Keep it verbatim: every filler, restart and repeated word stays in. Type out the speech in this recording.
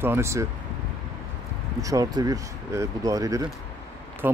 Tanesi üç artı bir e, bu dairelerin. Tam